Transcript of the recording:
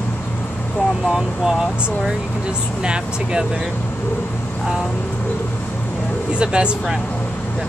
Go on long walks, or you can just nap together. Yeah, he's a best friend.